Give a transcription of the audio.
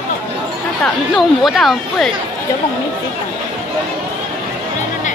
Tab tom nuj mus ua tab puab cov moos me txiv.